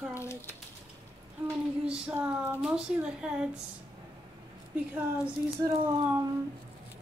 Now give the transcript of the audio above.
Garlic. I'm going to use mostly the heads because these little